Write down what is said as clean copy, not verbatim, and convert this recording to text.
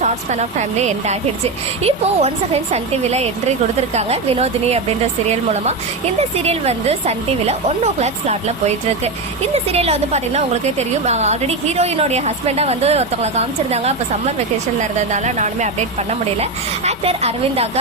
Short span of டைம்லேயே end ஆகிடுச்சு. இப்போ ஒன்ஸ் அகைன் சன் டிவியில் என்ட்ரி கொடுத்துருக்காங்க வினோதினி அப்படின்ற சீரியல் மூலமா. இந்த சீரியல் வந்து சன் டிவியில் 1 o'clock ஸ்லாட்ல போயிட்டு இருக்கு. இந்த சீரியல்ல வந்து பாத்தீங்கன்னா உங்களுக்கே தெரியும், ஆல்ரெடி ஹீரோயினோடைய ஹஸ்பண்டா வந்து ஒருத்தவங்களை காமிச்சிருந்தாங்க. அப்போ சம்மர் வெக்கேஷன்ல இருந்ததுனால நானுமே அப்டேட் பண்ண முடியல. ஆக்டர் அரவிந்த்.